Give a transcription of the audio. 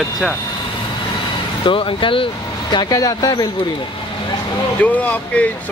अच्छा, तो अंकल क्या क्या जाता है भेलपुरी में? जो आपके।